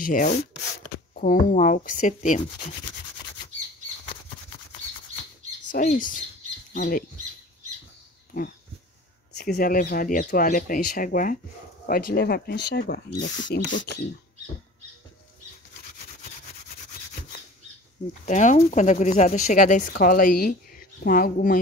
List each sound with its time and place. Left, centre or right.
0.0 s speech: left
5.7 s speech: left
9.4 s speech: left
18.2 s speech: left